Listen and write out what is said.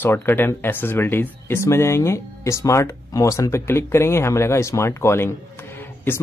Shortcut and accessibilities, इसमें जाएंगे, smart motion पे क्लिक करेंगे, यहाँ मिलेगा स्मार्ट कॉलिंग।